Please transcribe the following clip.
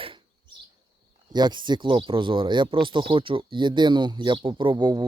Як стекло прозоре. Я просто хочу єдину, я попробував.